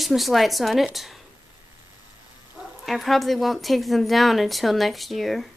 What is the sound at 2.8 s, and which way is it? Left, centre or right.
Speech, centre.